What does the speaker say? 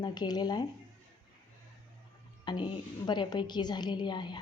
केलेला आहे आणि बऱ्यापैकी झालेली आहे.